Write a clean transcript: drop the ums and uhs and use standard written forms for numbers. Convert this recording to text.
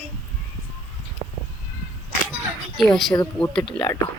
ഈ വർഷം ഇത് പൂത്തിട്ടില്ല കേട്ടോ.